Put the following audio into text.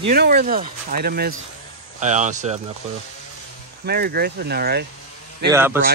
Do you know where the item is? I honestly have no clue. Mary Grace would know, right? Maybe Yeah, but